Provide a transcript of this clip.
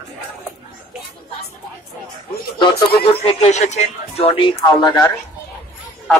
দত্তপুকুর থেকে এসেছেন জনি হাওলাদার।